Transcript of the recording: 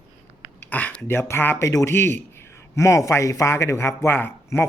อ่ะเดี๋ยวพาไปดูที่ หม้อไฟฟ้ากันดูครับว่าหม้อ